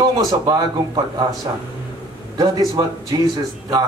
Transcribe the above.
Tungo sa bagong pag-asa. That is what Jesus done.